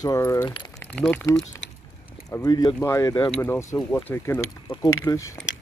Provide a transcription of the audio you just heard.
Are not good. I really admire them and also what they can accomplish.